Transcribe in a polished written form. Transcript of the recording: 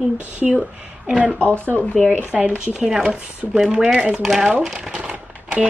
Cute. And I'm also very excited she came out with swimwear as well.